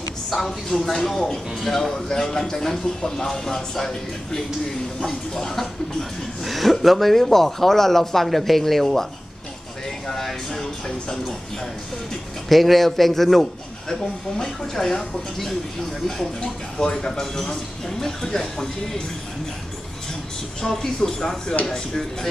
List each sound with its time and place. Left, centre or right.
0.5 s speech: centre
3.3 s speech: centre
10.0 s speech: centre
12.4 s a man's voice: centre
20.6 s speech: centre